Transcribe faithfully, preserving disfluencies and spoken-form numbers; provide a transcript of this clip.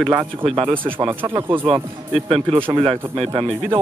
Látjuk, hogy már össze is vannak csatlakozva, éppen pirosan világított, mert éppen még videó.